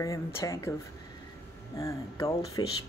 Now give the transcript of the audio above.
Tank of goldfish.